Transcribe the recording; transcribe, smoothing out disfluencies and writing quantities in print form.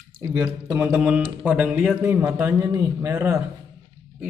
Biar teman-teman pada lihat nih matanya nih merah.